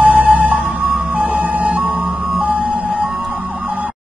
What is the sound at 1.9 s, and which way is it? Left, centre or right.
Music, centre.